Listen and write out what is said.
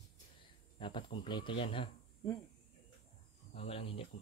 Dapat kumpleto yan ha. Bawal ang hindi.